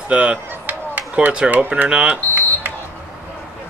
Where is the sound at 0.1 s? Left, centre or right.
Centre.